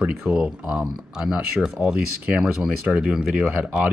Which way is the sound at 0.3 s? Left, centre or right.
Centre.